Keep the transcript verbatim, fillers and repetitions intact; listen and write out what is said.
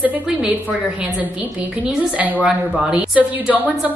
Specifically made for your hands and feet, but you can use this anywhere on your body. So if you don't want something